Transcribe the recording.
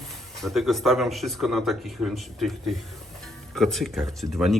Dlatego stawiam wszystko na takich tych kocykach czy dywanikach.